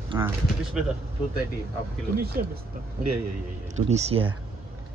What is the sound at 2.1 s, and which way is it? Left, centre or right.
Speech, right.